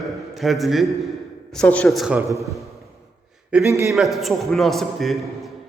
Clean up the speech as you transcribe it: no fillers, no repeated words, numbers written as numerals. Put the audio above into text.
Təcili satışa çıxardıb. Evin qiyməti çox münasibdir.